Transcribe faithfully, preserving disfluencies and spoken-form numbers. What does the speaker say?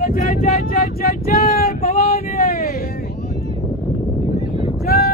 जय जय जय जय जय Bhavani.